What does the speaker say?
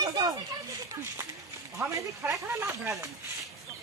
हम ऐसे खड़ा खड़ा लाभ धरा देना।